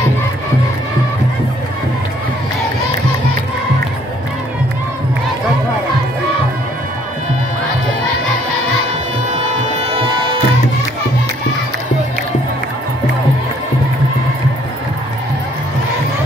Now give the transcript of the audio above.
(no speech)